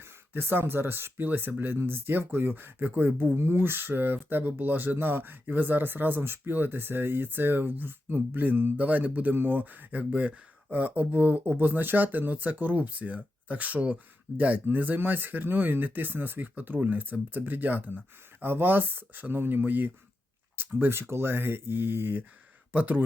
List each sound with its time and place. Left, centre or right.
0.0 s speech: right